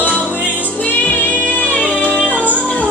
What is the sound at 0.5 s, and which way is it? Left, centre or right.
Music, left.